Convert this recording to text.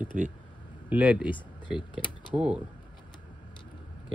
The LED is triggered. Cool.